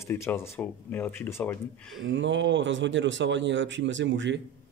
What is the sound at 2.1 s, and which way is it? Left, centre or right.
Speech, right.